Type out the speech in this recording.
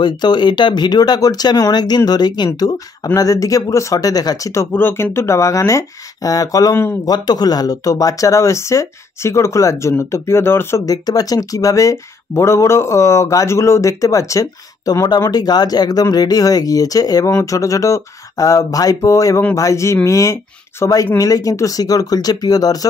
তো এটা ভিডিওটা করছি আমি অনেক দিন ধরেই, কিন্তু আপনাদের দিকে পুরো শর্টে দেখাচ্ছি। তো পুরো কিন্তু বাগানে কলম গর্ত খোলা হলো, তো বাচ্চারাও এসছে শিকড় খোলার জন্য। তো প্রিয় দর্শক দেখতে পাচ্ছেন কিভাবে বড় বড় গাছগুলোও দেখতে পাচ্ছেন। তো মোটামুটি গাছ একদম রেডি হয়ে গিয়েছে এবং ছোট ছোট ভাইপো এবং ভাইঝি মেয়ে সবাই মিলেই কিন্তু শিকড় খুলছে প্রিয় দর্শক।